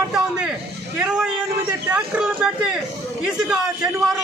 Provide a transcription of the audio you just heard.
ఉంది. 28 ట్రాక్టర్లు పెట్టి ఇసుక శనివారం.